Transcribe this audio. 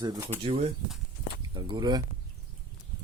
Wychodziły na górę.